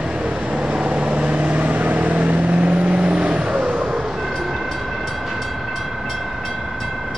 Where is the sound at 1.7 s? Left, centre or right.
Right.